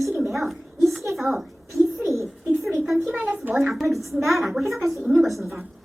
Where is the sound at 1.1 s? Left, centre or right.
Centre.